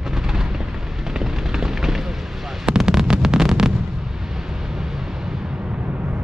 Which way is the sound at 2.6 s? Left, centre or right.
Centre.